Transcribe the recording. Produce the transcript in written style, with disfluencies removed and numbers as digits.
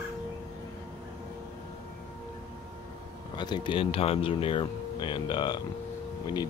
I think the end times are near, and we need